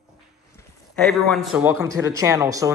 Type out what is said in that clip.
Hey everyone, so welcome to the channel. So